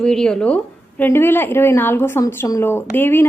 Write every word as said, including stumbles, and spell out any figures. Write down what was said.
వీడియోలో రెండు వేల ఇరవై నాలుగో సంవత్సరంలో దేవీ.